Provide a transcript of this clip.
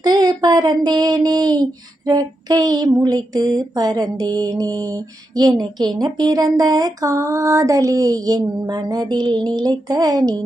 பறந்தேனே, ரெக்கை முளைத்து பறந்தேனே, எனக்கென பிறந்த காதலே என் மனதில் நிலைத்த.